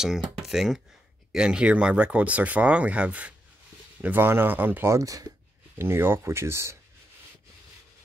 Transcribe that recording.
Thing. And here are my records so far. We have Nirvana Unplugged in New York, which is